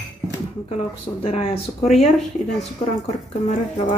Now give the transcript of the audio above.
Waxaan kaloo kusoo darayaa sokor yar, ilaan sokoraan korka mara rabaa.